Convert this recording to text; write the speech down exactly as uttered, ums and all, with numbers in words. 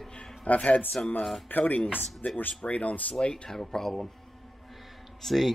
I've had some uh, coatings that were sprayed on slate have a problem. See?